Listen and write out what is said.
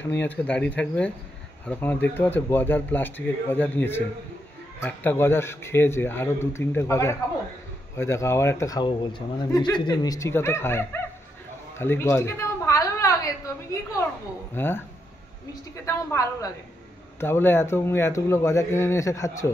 এখানেই আজকে দাঁড়িয়ে থাকবে। আর ওখানে দেখতে পাচ্ছ গজার প্লাস্টিকের গজা নিয়েছে, একটা গজা খেয়েছে, আরো দু তিনটে গজা। ওই দেখো আবার একটা খাবো বলছে, মানে মিষ্টি দিয়ে মিষ্টি কত খায়, খালি গজা। খেতে আমার ভালো লাগে তো আমি কি করব? হ্যাঁ, মিষ্টি খেতে আমার ভালো লাগে। তাহলে এতগুলো গজা কিনে নিয়ে এসে খাচ্ছ?